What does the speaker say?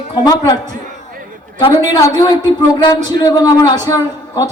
ক্ষমা প্রার্থী, কারণ এর আগেও একটি প্রোগ্রাম ছিল এবং আমার আসার কথা।